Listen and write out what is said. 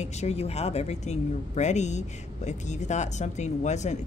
Make sure you have everything ready. If you thought something wasn't